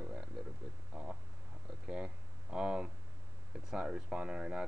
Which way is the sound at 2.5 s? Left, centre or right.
Centre.